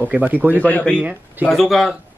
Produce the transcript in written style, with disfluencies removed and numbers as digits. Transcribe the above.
Okay, बाकी कोई भी क्वेरी करनी है, प्लाजो का।